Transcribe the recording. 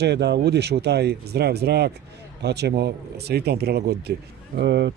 Da udišu taj zdrav zrak, pa ćemo se i tom prilagoditi.